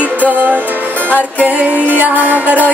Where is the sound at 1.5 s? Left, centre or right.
Right.